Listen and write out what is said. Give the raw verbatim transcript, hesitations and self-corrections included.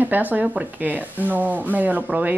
Ese pedazo yo porque no medio lo probé.